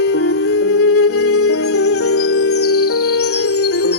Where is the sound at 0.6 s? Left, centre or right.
Left.